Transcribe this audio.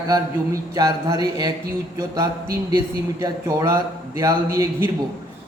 জমির চারধারে একই উচ্চতা 3 ডেসিমিটার চওড়া দেয়াল দিয়ে ঘিরব।